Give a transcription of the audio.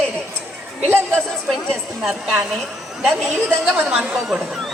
పిల్లల కోసం స్పెండ్ చేస్తున్నారు. కానీ దాన్ని ఈ విధంగా మనం అనుకోకూడదు.